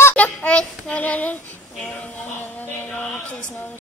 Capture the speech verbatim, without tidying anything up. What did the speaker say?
No, alright. No, no, no. No, no, no, no, no, no, no, please, no.